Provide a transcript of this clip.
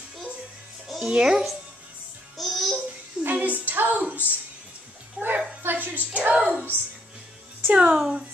Ears. And his toes. Where are Fletcher's toes? Toes.